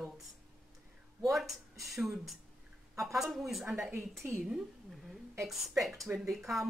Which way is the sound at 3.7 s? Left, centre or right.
Right.